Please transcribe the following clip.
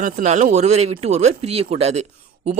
காரணத்தினாலும் ஒருவரை விட்டு ஒருவர் பிரியக்கூடாது.